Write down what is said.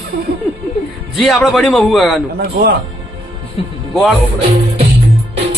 જી આપણે પડ્યું મફુ કાકાનું. અને ગોળ. ગોળ.